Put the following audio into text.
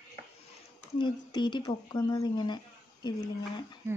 ഇനി തിരി പൊക്കുന്നത് ഇങ്ങനെ ഇതിലിങ്ങനെ.